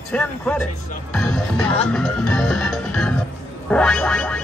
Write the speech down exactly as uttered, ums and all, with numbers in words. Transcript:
Ten credits. Yeah.